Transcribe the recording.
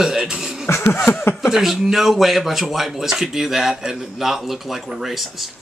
But there's no way a bunch of white boys could do that and not look like we're racist.